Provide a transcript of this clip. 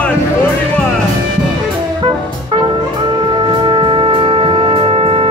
41.